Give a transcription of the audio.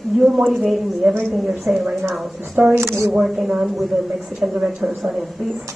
You're motivating me, everything you're saying right now. The story we're working on with the Mexican director, Sonia Fritz.